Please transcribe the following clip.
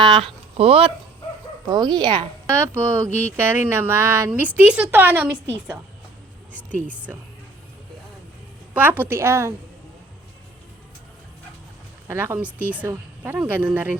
Ah, kot. Pogi ah. Ah, pogi ka rin naman. Mistiso to, ano? Mistiso. Mistiso. Pa, putian. Kala ko mistiso. Parang ganun na rin.